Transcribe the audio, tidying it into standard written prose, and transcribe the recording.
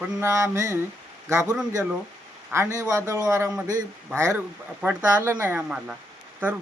पण आम्ही घाबरून गेलो आणि वादळवारामध्ये बाहेर पडता आलं नाही आम्हाला. तर.